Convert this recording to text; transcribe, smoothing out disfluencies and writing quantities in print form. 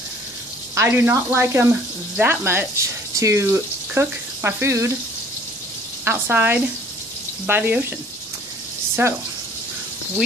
I do not like them that much to cook my food outside by the ocean. So we